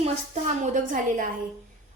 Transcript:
मस्त हा मोदक झालेला आहे.